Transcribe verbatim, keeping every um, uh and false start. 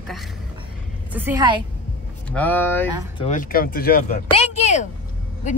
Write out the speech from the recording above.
So say hi. Hi, welcome to Jordan. Thank you.